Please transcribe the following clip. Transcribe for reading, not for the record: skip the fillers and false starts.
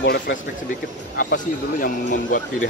Boleh flashback sedikit, apa sih dulu yang membuat pilih